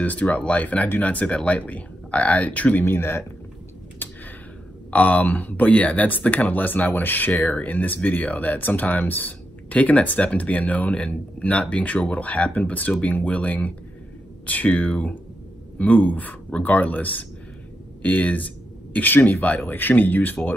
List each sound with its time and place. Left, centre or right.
0.0 s speech: left
2.8 s speech: left
4.0 s a sound: left
4.9 s speech: left